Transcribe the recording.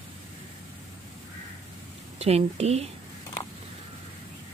20.